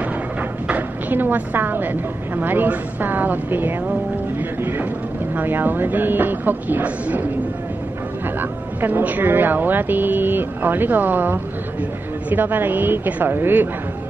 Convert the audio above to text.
Quinoa salad 係咪一啲沙律嘅嘢咯？然後有一啲 cookies 係啦，跟住有一啲哦呢個士多啤梨嘅水。